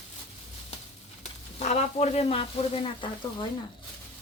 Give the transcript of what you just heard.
বাবা পড়বে মা পড়বে না তা তো হয় না।